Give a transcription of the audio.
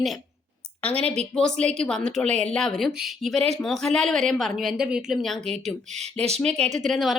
പിന്നെ അങ്ങനെ ബിഗ് ബോസിലേക്ക് വന്നിട്ടുള്ള എല്ലാവരും ഇവരെ മോഹൻലാൽ വരെയും പറഞ്ഞു, എന്റെ വീട്ടിലും ഞാൻ കയറ്റും, ലക്ഷ്മിയെ കയറ്റത്തില്ലെന്ന്.